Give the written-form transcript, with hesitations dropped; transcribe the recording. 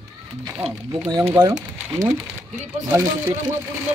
Ah, buk na yang kayo. Ngun. Dili pa sa mga pulinar.